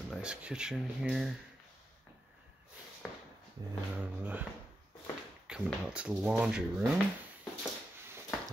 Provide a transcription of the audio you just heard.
Nice kitchen here. And coming out to the laundry room.